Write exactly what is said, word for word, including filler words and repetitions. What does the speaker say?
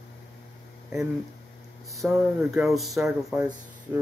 And some of the girls sacrifice.